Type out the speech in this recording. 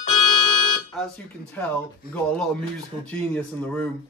As you can tell, we've got a lot of musical genius in the room.